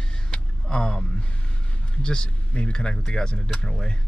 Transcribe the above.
Just maybe connect with you guys in a different way.